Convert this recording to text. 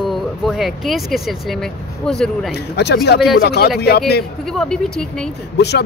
वो है केस के सिलसिले में, वो ज़रूर आएंगी। अच्छा, अभी आपकी मुलाकात हुई आपने, क्योंकि वो अभी भी ठीक नहीं थी। बुशरा।